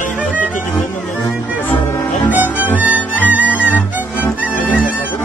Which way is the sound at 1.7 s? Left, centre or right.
Left.